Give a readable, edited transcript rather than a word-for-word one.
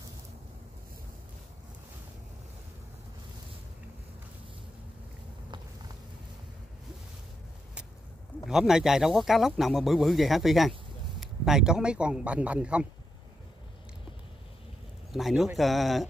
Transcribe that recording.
Hôm nay trời đâu có cá lóc nào mà bự bự vậy hả Phi ha? Này có mấy con bành bành không? Này nước.